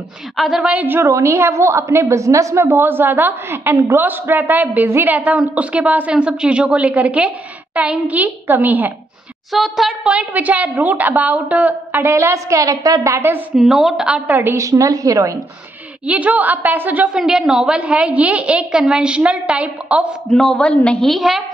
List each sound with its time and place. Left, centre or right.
0.4 s speech: centre
0.7 s a woman's voice: right
1.0 s a woman's voice: right
2.6 s a woman's voice: right
4.0 s a woman's voice: right
9.5 s speech: centre
10.1 s a woman's voice: centre; by 13.2 s right
13.6 s a woman's voice: centre
14.3 s a woman's voice: right
14.6 s a woman's voice: right
16.1 s a woman's voice: centre
17.2 s a woman's voice: centre
20.2 s a woman's voice: centre
21.1 s speech: centre